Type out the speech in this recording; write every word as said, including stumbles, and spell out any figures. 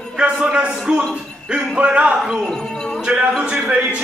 Că s-a născut împăratul ce le aduce fericire.